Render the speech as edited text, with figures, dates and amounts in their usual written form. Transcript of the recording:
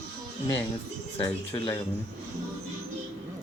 แม่งใส่ชุดอะไรกับมัน